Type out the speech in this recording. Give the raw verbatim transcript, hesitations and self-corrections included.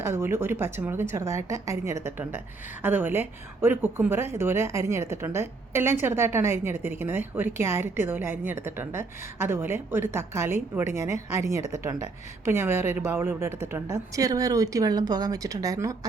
അതുപോലെ ഒരു പച്ചമുളകും ചെറുതായിട്ട് അരിഞ്ഞെടുത്തിട്ടുണ്ട്. അതുപോലെ ഒരു കുക്കുംബർ ഇതുപോലെ അരിഞ്ഞെടുത്തിട്ടുണ്ട്. എല്ലാം ചെറുതായിട്ടാണ് അരിഞ്ഞെടുത്തിരിക്കുന്നത്. ഒരു ക്യാരറ്റ് ഇതുപോലെ അരിഞ്ഞെടുത്തിട്ടുണ്ട്. അതുപോലെ ഒരു തക്കാളിയും ഇവിടെ ഞാൻ അരിഞ്ഞെടുത്തിട്ടുണ്ട്. ഇപ്പോൾ ഞാൻ വേറൊരു ബൗൾ ഇവിടെ എടുത്തിട്ടുണ്ട്. ചെറുപയർ ഊറ്റി വെള്ളം പോകാൻ വെച്ചിട്ടുണ്ടായിരുന്നു.